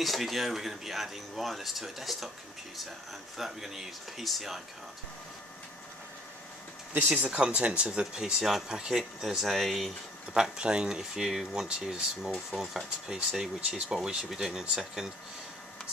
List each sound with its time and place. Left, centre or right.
0.0 s speech: centre
3.3 s speech: centre
7.2 s speech: right; by 9.9 s centre
10.3 s speech: centre
13.6 s speech: right
13.8 s speech: centre